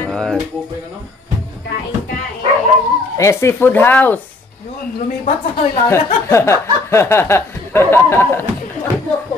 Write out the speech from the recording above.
Kain, kain. SC Food House. Yun, lumipat sa kanila.